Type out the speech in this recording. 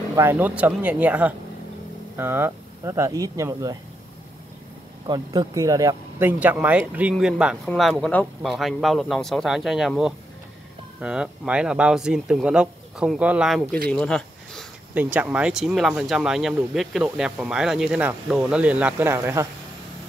Vài nốt chấm nhẹ nhẹ ha. Đó, rất là ít nha mọi người. Còn cực kỳ là đẹp. Tình trạng máy riêng nguyên bản, không lai một con ốc, bảo hành bao lột lòng 6 tháng cho nhà mua. Đó, máy là bao zin từng con ốc, không có lai một cái gì luôn ha. Tình trạng máy 95% là anh em đủ biết cái độ đẹp của máy là như thế nào, đồ nó liền lạc cái nào đấy ha.